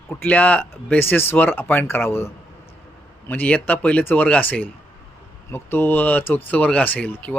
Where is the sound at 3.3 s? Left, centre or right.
Centre.